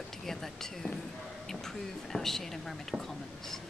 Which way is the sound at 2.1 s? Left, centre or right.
Centre.